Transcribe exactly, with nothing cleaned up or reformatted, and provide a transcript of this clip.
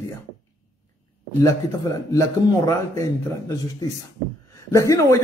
Lá que tá falando, lá que moral entra na justiça. Lá que não.